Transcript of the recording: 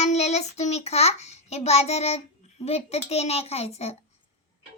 आणलेलंच तुम्ही खा, हे बाजारात भेटतं ते नाही खायचं.